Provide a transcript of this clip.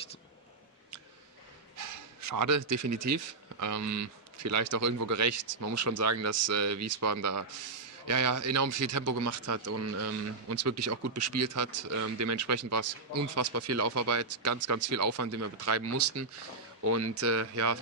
Schade, definitiv. Vielleicht auch irgendwo gerecht. Man muss schon sagen, dass Wiesbaden da ja enorm viel Tempo gemacht hat und uns wirklich auch gut bespielt hat. Dementsprechend war es unfassbar viel Laufarbeit, ganz, ganz viel Aufwand, den wir betreiben mussten. Und ja,